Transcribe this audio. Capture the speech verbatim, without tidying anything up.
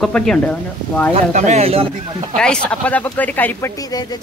കൊപ്പൊക്കെ ഉണ്ട് അവന്റെ വായിലകത്താ. ഗൈസ്, അപ്പൊ നമുക്കൊരു കരിപ്പട്ടി.